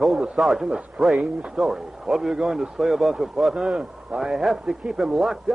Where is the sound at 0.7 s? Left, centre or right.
Centre.